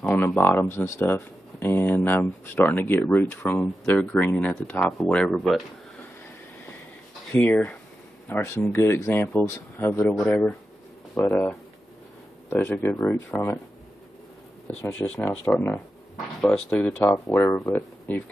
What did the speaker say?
On the bottoms and stuff, and I'm starting to get roots from them. They're greening at the top or whatever, but here are some good examples of it or whatever. But those are good roots from it. This one's just now starting to bust through the top or whatever, but you've